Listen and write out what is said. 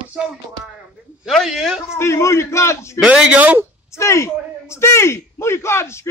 Show you how I am, nigga. There you is. Steve, move your car to the street. There you go. Steve, move your car to the street.